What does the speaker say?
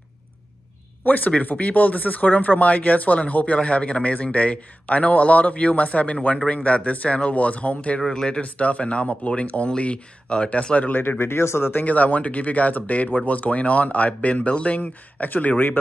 What's up, beautiful people? This is Khurram from iGetsWell and hope you are having an amazing day. I know a lot of you must have been wondering that this channel was home theater related stuff and now I'm uploading only Tesla related videos. So the thing is, I want to give you guys update what was going on. I've been building, actually rebuilding.